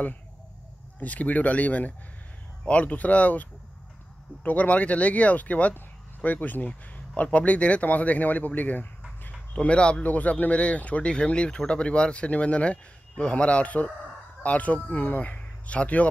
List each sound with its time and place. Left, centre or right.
0.9 s speech: left
5.8 s a sound: left
7.2 s speech: left
9.6 s speech: left
10.0 s speech: left